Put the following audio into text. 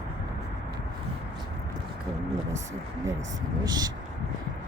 Bakalım burası neresiymiş?